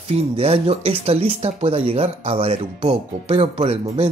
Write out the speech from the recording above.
Fin de año esta lista pueda llegar a variar un poco, pero por el momento.